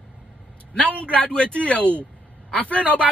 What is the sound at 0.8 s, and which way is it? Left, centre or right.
Speech, right.